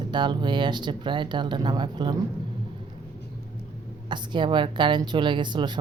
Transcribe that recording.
ডাল হয়ে আসছে প্রায়, ডালটা নামায় ফেলাম। আজকে আবার কারেন্ট চলে গেছিলো।